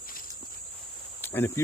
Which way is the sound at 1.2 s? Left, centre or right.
Centre.